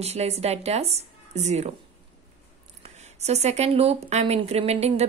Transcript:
Initialize that as 0. So second loop, I am incrementing the